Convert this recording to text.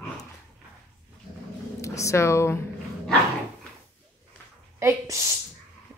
So, hey, psst.